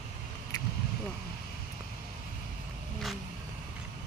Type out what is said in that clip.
Wow.